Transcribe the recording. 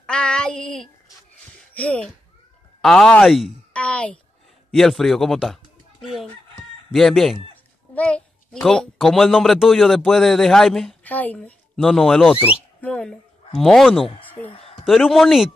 Ay. Ay. Ay. ¿Y el frío cómo está? Bien. Bien, bien. Ve, bien. ¿Cómo es el nombre tuyo después de Jaime? Jaime. No, no, el otro. Mono. Mono. Sí. ¿Tú eres un monito?